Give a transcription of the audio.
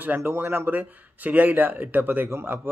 2-3 number ശരിയായില്ല ഇട്ടപ്പോഴത്തേക്കും. അപ്പോൾ.